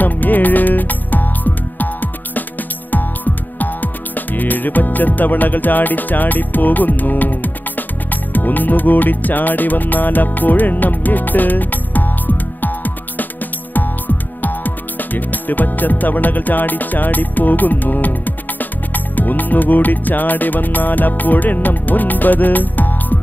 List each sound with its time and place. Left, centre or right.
0.0 s music: left
3.5 s music: left